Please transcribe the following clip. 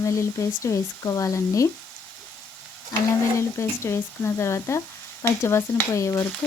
వెల్లుల్లి పేస్ట్ వేసుకోవాలండి. అల్లం వెల్లుల్లి పేస్ట్ వేసుకున్న తర్వాత పచ్చివాసన పోయే వరకు.